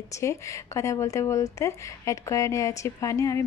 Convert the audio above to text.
কথা বলতে বলতে অ্যাড করে নিয়েছি পানি। আমি।